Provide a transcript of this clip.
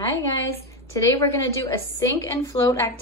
Hi guys, today we're gonna do a sink and float activity.